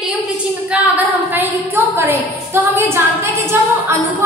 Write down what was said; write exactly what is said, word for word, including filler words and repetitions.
Team teaching का अगर हम कहें कि क्यों करें, तो हम ये जानते हैं कि जब हम अनुभव।